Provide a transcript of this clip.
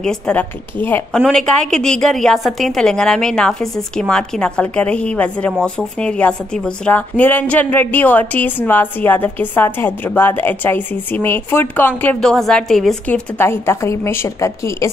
तरक्की की है। उन्होंने कहा कि दीगर रियासतें तेलंगाना में नाफिज स्कीमात की नकल कर रही। वज़ीर मौसूफ ने रियासती वुज़रा निरंजन रेड्डी और टी श्रीनिवास यादव के साथ हैदराबाद HICC में फूड कॉन्क्लेव 2023 की इफ्तिताही तकरीब में शिरकत की। इस